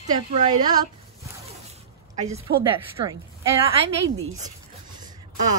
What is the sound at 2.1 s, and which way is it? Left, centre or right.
Speech, right.